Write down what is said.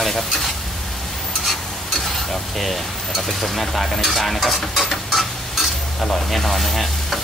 เลยครับ โอเคเดี๋ยวเราไปชมหน้าตากันในจานนะครับ อร่อยแน่นอนนะฮะ